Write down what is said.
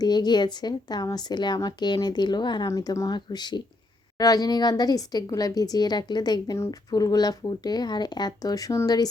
দিয়ে গিয়েছে, তা আমার ছেলে আমাকে এনে দিল আর আমি তো মহা খুশি। রজনীগন্ধার স্টেকগুলো ভিজিয়ে রাখলে দেখবেন ফুলগুলা ফুটে, আর এত সুন্দর।